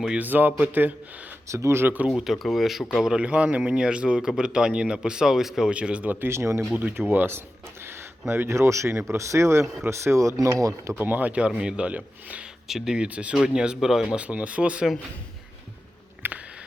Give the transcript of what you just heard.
Мої запити. Це дуже круто, коли я шукав рольгани, мені аж з Великобританії написали і сказали, через 2 тижні вони будуть у вас. Навіть грошей не просили, просили одного допомагати армії далі. Чи дивіться, сьогодні я збираю маслонасоси.